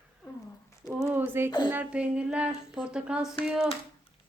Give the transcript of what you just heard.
Oo, zeytinler, peynirler, portakal suyu.